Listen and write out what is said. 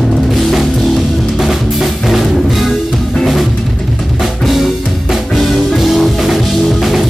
(no speech)